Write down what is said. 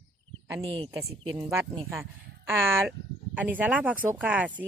อันนี้ก็สิเป็นวัดนี่ค่ะ อันนี้ศาลาพักศพค่ะสี